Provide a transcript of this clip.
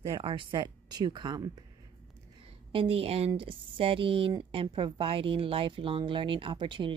that are set to come. In the end, setting and providing lifelong learning opportunities.